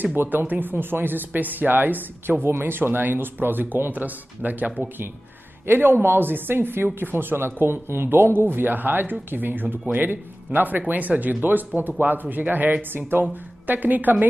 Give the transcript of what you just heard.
Esse botão tem funções especiais que eu vou mencionar aí nos prós e contras daqui a pouquinho. Ele é um mouse sem fio que funciona com um dongle via rádio, que vem junto com ele, na frequência de 2.4 GHz. Então, tecnicamente,